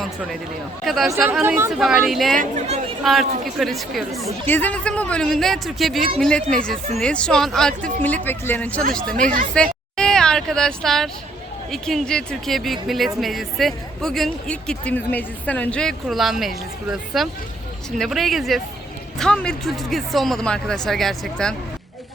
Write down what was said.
Kontrol ediliyor. Arkadaşlar, an itibariyle artık yukarı çıkıyoruz. Gezimizin bu bölümünde Türkiye Büyük Millet Meclisi'ndeyiz. Şu an aktif milletvekillerinin çalıştığı meclise. Ve arkadaşlar, ikinci Türkiye Büyük Millet Meclisi. Bugün ilk gittiğimiz meclisten önce kurulan meclis burası. Şimdi buraya gezeceğiz. Tam bir kültür gezisi olmadım arkadaşlar gerçekten.